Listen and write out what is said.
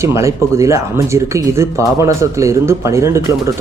மலைப்பகுதியில் அமைஞ்சிருக்கு. இது பாபநாசத்துல இருந்து 12 கிலோமீட்டர்.